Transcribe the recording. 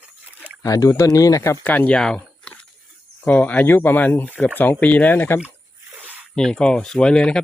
ดูต้นนี้นะครับก้านยาว ก็อายุประมาณเกือบ2 ปีแล้วนะครับ นี่ก็สวยเลยนะครับ